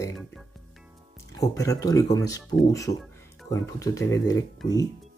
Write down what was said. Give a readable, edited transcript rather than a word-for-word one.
Operatori come Spusu, come potete vedere qui,